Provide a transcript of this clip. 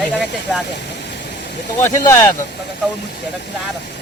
કાકા, ચેક લાગે. એ તો ઓછી લાયા તો. કાકા, હું છેડક લાયા.